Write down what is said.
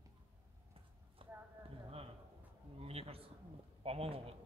Не знаю. Мне кажется, по-моему, вот.